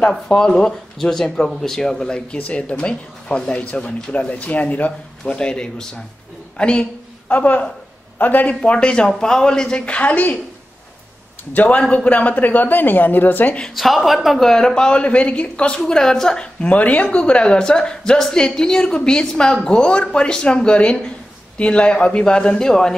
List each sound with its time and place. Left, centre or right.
0.3 s a woman's voice: centre; by 4.9 s left
5.2 s a woman's voice: centre; by 8.5 s left
8.5 s speech: left
11.5 s a woman's voice: left
13.7 s a woman's voice: centre
14.5 s speech: centre
15.8 s a woman's voice: centre
16.6 s a woman's voice: left; by 22.9 s centre